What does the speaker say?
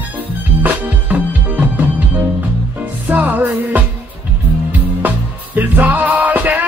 Sorry is all that.